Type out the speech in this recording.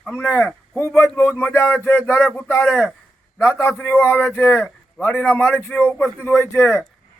અમને ખૂબ જ બહુ જ મજા આવે છે. દરેક ઉતારે દાતાશ્રીઓ આવે છે, વાડીના માલિકશ્રીઓ ઉપસ્થિત હોય છે.